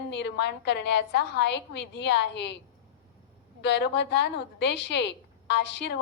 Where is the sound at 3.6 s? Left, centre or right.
Left.